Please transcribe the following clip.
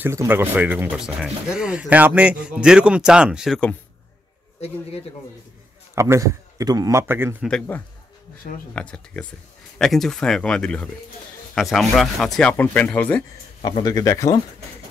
ছিল, তোমরা করছো এরকম করছো। হ্যাঁ হ্যাঁ, আপনি যেরকম চান সেরকম। আপনি একটু মাপটা কি দেখবা? আচ্ছা ঠিক আছে, 1 ইঞ্চি হ্যাঁ কমায় দিলে হবে। আচ্ছা, আমরা আছি আপন পেন্ট হাউসে, আপনাদেরকে দেখালাম।